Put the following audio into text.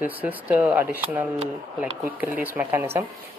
This is the additional like quick release mechanism.